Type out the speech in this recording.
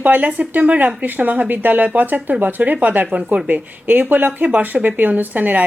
1 September Ramakrishna মহাবিদ্যালয় 75 বছরে পদার্পণ করবে। এই উপলক্ষে বর্ষব্যাপী অনুষ্ঠানের।